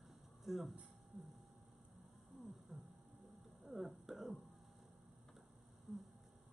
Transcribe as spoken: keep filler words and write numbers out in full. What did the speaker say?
The.